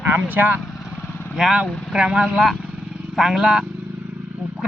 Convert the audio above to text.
आमच्या ह्या उपक्रमाला चांगला उपक्रम.